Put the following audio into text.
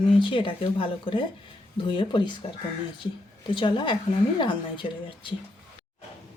নিয়েছি, এটাকেও ভালো করে ধুয়ে পরিষ্কার করে নিয়েছি। তো চলো এখন আমি রান্নায় চলে যাচ্ছি।